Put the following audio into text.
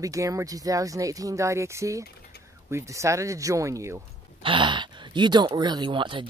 Gamer 2018.exe, we've decided to join you. You don't really want to